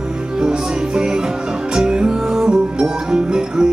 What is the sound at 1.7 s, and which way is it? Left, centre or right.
Music, right.